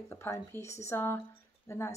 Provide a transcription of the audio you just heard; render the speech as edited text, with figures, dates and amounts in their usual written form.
The pine pieces are. They're nice.